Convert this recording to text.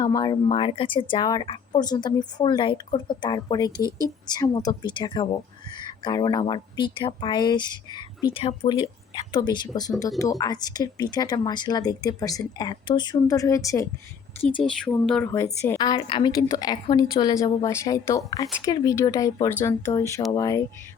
আমার মার কাছে যাওয়ার আগ পর্যন্ত আমি ফুল ডায়েট করব, তারপরে গিয়ে ইচ্ছা মতো পিঠা খাবো, কারণ আমার পিঠা পায়েস পিঠা পুলি এত বেশি পছন্দ। তো আজকের পিঠাটা মাশাআল্লাহ দেখতে পারছেন এত সুন্দর হয়েছে, কি যে সুন্দর হয়েছে। আর আমি কিন্তু এখনই চলে যাব বাসায়। তো আজকের ভিডিওটা এই পর্যন্তই। সবাই।